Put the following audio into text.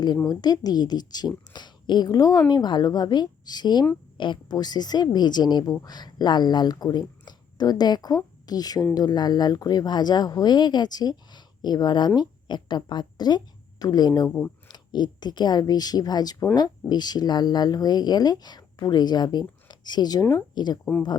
তেলের মধ্যে দিয়ে দিচ্ছি। এগুলোও আমি ভালোভাবে সেম এক প্রসেসে ভেজে নেব লাল লাল করে। তো দেখো কি সুন্দর লাল লাল করে ভাজা হয়ে গেছে। এবার আমি একটা পাত্রে তুলে নেব। এর থেকে আর বেশি ভাজবো না, বেশি লাল লাল হয়ে গেলে পুড়ে যাবে, সেজন্য এরকমভাবে।